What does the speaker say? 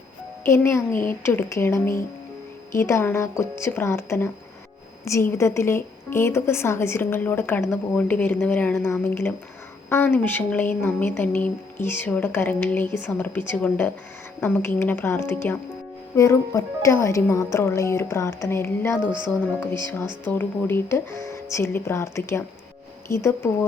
എന്നെ അങ്ങ് ഏറ്റെടുക്കണമേ. ഇതാണ് ആ കൊച്ചു പ്രാർത്ഥന. ജീവിതത്തിലെ ഏതൊക്കെ സാഹചര്യങ്ങളിലൂടെ കടന്നു പോകേണ്ടി വരുന്നവരാണ് നാമെങ്കിലും ആ നിമിഷങ്ങളെയും നമ്മെ തന്നെയും ഈശോയുടെ കരങ്ങളിലേക്ക് സമർപ്പിച്ചുകൊണ്ട് നമുക്കിങ്ങനെ പ്രാർത്ഥിക്കാം. വെറും ഒറ്റ വരി മാത്രമുള്ള ഈ ഒരു പ്രാർത്ഥന എല്ലാ ദിവസവും നമുക്ക് വിശ്വാസത്തോടു കൂടിയിട്ട് ചൊല്ലി പ്രാർത്ഥിക്കാം. ഇത്.